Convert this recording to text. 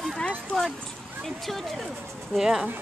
I scored 2-2. Yeah.